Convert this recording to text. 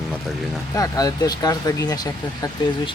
Ta glina. Tak, ale też każda glina się charakteryzuje.